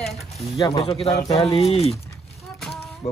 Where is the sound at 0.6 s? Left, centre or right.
Centre.